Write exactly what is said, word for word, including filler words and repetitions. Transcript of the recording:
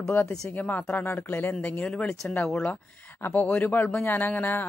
Bulb കത്തിച്ചെങ്കിൽ മാത്രമാണ് അടുക്കളയിൽ എന്തെങ്കിലും ഒരു വെളിച്ചം ഉണ്ടാവുള്ളൂ. അപ്പോൾ ഒരു ബൾബ് ഞാനങ്ങനെ.